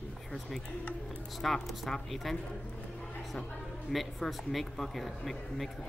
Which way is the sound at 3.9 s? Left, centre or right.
Centre.